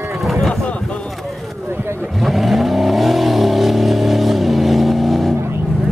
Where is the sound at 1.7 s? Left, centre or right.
Right.